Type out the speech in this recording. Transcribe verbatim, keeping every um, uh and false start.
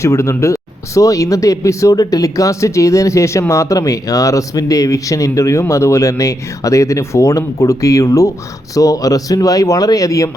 വിടുന്നുണ്ട്. സോ ഇന്നത്തെ episode telecast ചെയ്തതിന് ശേഷം മാത്രമേ ആ റസ്മിന്റെ എവിക്ഷൻ ഇന്റർവ്യൂവും അതുപോലെ തന്നെ അദ്ദേഹത്തിന് ഫോണും കൊടുക്കുകയുള്ളൂ. സോ റസ്മിൻ ഭായി വളരെയധികം.